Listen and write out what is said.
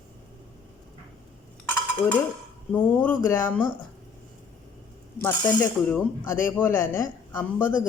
ഒരു 100 ഗ്രാം മത്തന്റെ കുരുവും അതേപോലെ തന്നെ 50.